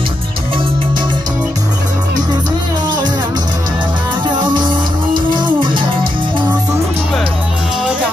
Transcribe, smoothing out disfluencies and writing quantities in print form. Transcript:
(no speech)